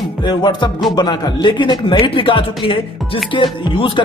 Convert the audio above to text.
WhatsApp group बनाकर। लेकिन एक नई ट्रिक आ चुकी है जिसके यूज।